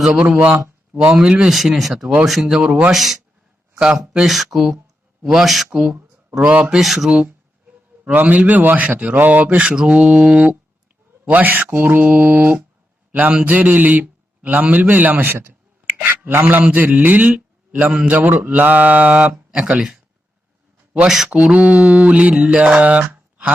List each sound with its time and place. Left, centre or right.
0.2 s a man's voice: right
1.1 s mantra: centre
1.5 s speech: centre
2.2 s mantra: centre
2.9 s speech: centre
3.8 s mantra: centre
5.2 s speech: centre
5.8 s speech: centre
6.7 s speech: centre
7.1 s a man's voice: centre
21.2 s mantra: centre